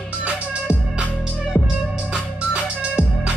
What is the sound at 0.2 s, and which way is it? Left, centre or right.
Music, right.